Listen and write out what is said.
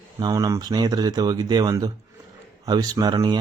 ನಾವು ನಮ್ಮ ಸ್ನೇಹಿತರ ಜೊತೆ ಹೋಗಿದ್ದೇ ಒಂದು ಅವಿಸ್ಮರಣೀಯ.